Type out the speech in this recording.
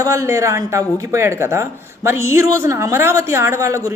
ఆడవాళ్ళు లేరా అంటా ఊగిపోయాడు కదా. మరి ఈ రోజున అమరావతి ఆడవాళ్ళ గురించి.